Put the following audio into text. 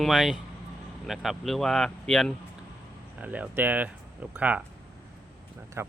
ใหม่ นะครับ หรือว่าเปลี่ยน แล้วแต่ลูกค้า นะครับ